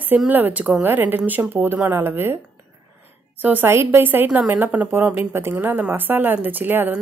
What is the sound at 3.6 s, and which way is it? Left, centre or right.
A woman's voice, right.